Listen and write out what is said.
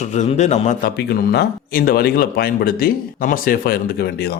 இருந்து நம்ம தப்பிக்கணும்னா இந்த வழிகளை பயன்படுத்தி நம்ம சேஃபாக இருந்துக்க வேண்டியதுதான்.